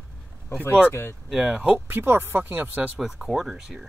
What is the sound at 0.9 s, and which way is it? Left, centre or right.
Speech, left.